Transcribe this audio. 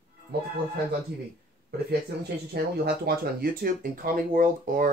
Multiple times on TV. But if you accidentally change the channel, you'll have to watch it on YouTube, in Comedy World, or